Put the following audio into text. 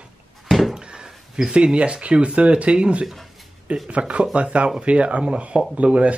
If you've seen the SQ13s, if I cut that out of here, I'm going to hot glue an